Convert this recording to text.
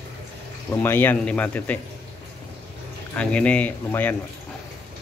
Lumayan 5 titik. Anginnya lumayan, Pak.